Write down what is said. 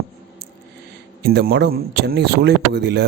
இந்த மடம் சென்னை சூளை பகுதியில்.